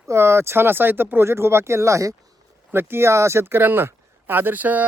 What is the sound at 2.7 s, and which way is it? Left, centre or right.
Speech, right.